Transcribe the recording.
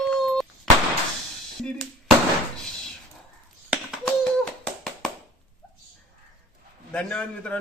धन्यवाद मित्रांनो.